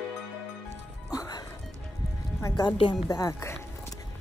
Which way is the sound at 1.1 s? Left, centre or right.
Left.